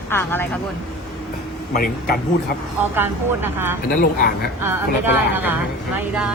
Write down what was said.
อ่างอะไรคะคุณ หมายถึงการพูดครับ ออกการพูดนะคะ อันนั้นลงอ่างฮะ ไม่ได้นะคะ คนละอ่างกันฮะ ไม่ได้